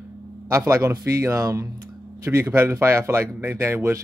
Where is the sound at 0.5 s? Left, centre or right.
Right.